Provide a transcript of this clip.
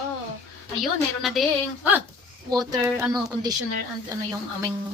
Ayun, meron na ding water, ano, conditioner, and ano yung aming.